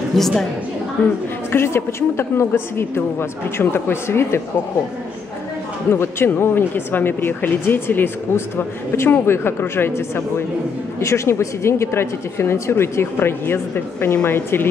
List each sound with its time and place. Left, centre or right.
0.2 s a woman's voice: centre
1.0 s speech: left
1.5 s speech: left
5.9 s speech: left
11.0 s speech: left
14.0 s speech: left
14.3 s speech: left